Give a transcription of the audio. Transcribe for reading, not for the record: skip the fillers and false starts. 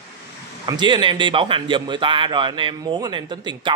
Thậm chí anh em đi bảo hành giùm người ta rồi anh em muốn anh em tính tiền công.